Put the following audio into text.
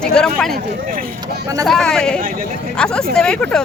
ती गरम पाण्याची. काय असं असते बाई कुठं.